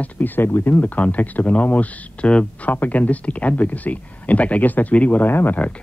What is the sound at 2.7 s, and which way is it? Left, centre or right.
Speech, left.